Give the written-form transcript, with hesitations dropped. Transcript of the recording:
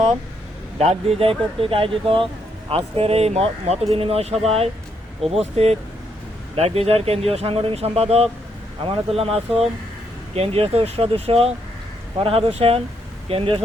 ডাক ডিজাই কর্তৃক আয়োজিত আজকের এই মতবিনিময় সভায় উপস্থিত ডাক ডিজাইয়ের কেন্দ্রীয় সাংগঠনিক সম্পাদক আমানতুল্লাহ মাসুম, কেন্দ্রীয় সদস্য ফরহাদ হোসেন, কেন্দ্রীয়।